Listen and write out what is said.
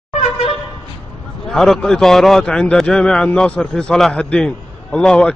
حرق إطارات عند جامع الناصر في صلاح الدين. الله أكبر.